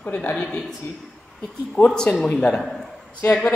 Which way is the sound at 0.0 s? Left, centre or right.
Left.